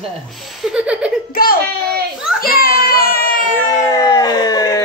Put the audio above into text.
Go! Yay! Yay!